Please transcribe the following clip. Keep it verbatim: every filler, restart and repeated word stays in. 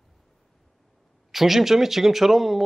중심점이 지금처럼 뭐.